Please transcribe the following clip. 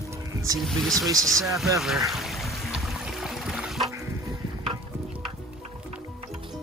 See the biggest waste of sap ever.